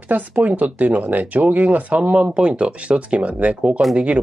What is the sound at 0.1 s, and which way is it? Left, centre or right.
Speech, right.